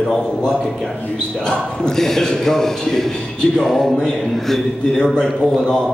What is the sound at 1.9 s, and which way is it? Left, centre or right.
A man's voice, centre.